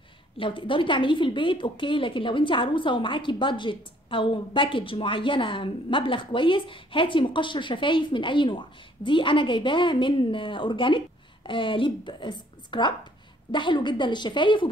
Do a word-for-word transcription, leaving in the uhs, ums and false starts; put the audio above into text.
لو تقدري تعمليه في البيت okay، لكن لو انت عروسه ومعاكي budget أو package معينة، مبلغ كويس، هاتي مقشر شفايف من اي نوع. دي أنا جايباه من Organic lip scrub، ده حلو جدا للشفايف.